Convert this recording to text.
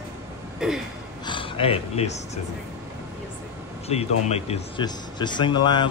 Hey, listen to me. Yes, sir. Please don't make this. Just sing the lines.